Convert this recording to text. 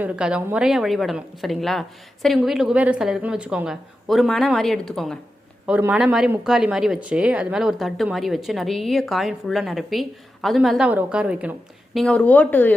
இருக்காது. அவங்க முறையாக வழிபடணும், சரிங்களா? சரி, உங்கள் வீட்டில் குபேர சிலை இருக்குன்னு வச்சுக்கோங்க. ஒரு மனை மாதிரி எடுத்துக்கோங்க. ஒரு மனை மாதிரி முக்காலி மாதிரி வச்சு அது மேலே ஒரு தட்டு மாதிரி வச்சு நிறைய காயின் ஃபுல்லாக நிரப்பி அது மேலே தான் அவரை உட்கார வைக்கணும். நீங்கள் ஒரு ஓட்டு.